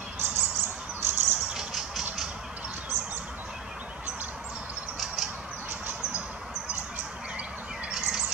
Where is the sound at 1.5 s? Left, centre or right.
Centre.